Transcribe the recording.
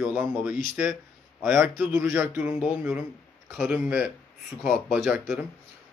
Lan baba. İşte ayakta duracak durumda olmuyorum. Karım ve squat bacaklarım.